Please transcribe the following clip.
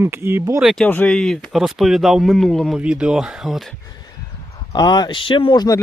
І бор, як я вже і розповідав в минулому відео. От. А ще можна для